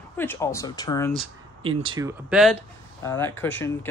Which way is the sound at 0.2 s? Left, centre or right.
Centre.